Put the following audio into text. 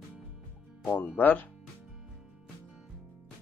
11.